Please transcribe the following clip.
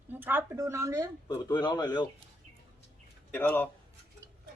ครับไปดูน้องดิ เปิดประตูให้น้องหน่อยเร็วเดี๋ยวแล้วเหรอ